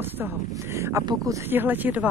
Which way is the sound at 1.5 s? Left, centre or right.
Right.